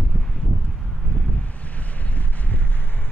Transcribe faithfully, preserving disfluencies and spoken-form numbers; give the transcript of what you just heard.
(no speech)